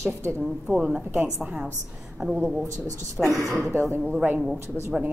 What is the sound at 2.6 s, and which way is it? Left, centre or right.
Speech, right.